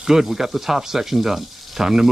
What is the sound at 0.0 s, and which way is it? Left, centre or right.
Speech, centre.